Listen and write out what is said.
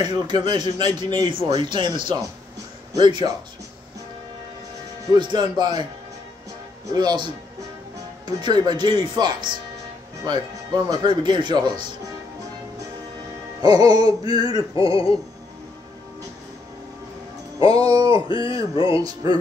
National Convention 1984. He sang the song, Ray Charles. It was done by, it was also portrayed by Jamie Foxx, one of my favorite game show hosts. Oh, beautiful. Oh, heroes.